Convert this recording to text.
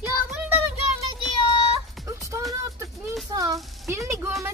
Ya bunu da mı görmedi ya? 3 tane attık Nisa. Birini görmedi.